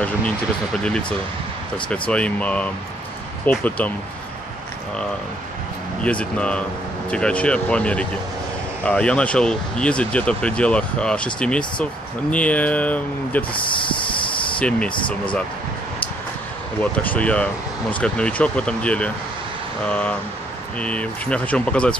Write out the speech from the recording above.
Также мне интересно поделиться, так сказать, своим опытом ездить на тягаче по Америке. Я начал ездить где-то в пределах 6 месяцев, не где-то 7 месяцев назад. Вот, так что я, можно сказать, новичок в этом деле. И, в общем, я хочу вам показать.